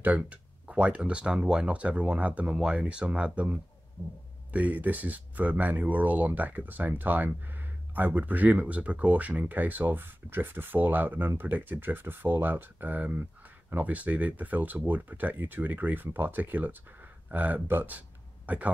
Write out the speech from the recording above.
Don't quite understand why not everyone had them and why only some had them. This is for men who were all on deck at the same time. I would presume it was a precaution in case of drift of fallout, an unpredicted drift of fallout, and obviously the filter would protect you to a degree from particulates, but I can't.